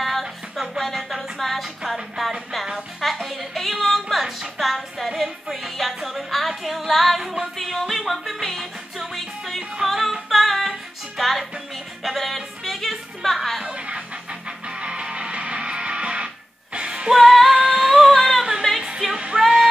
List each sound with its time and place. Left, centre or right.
0.0 s music: centre
13.7 s music: right
16.7 s music: centre